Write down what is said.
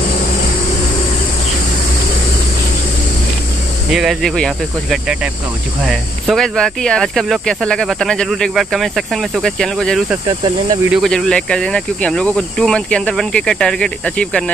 ये गाइस देखो यहाँ पे कुछ गड्ढा टाइप का हो चुका है। सो गाइस बाकी आज का ब्लॉग कैसा लगा बताना जरूर एक बार कमेंट सेक्शन में। So guys channel को जरूर सब्सक्राइब कर लेना, वीडियो को जरूर लाइक कर देना, क्योंकि हम लोगों को 2 मंथ के अंदर 1K का टारगेट अचीव करना है।